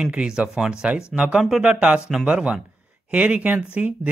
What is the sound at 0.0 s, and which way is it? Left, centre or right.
Speech, centre.